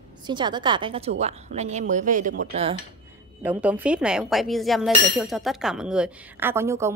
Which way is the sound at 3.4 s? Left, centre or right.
Centre.